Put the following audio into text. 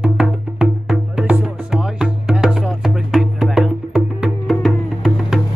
But this sort of size, that'll start to bring people around.